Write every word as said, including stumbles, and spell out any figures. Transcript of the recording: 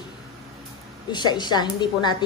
Isa-isa, hindi po natin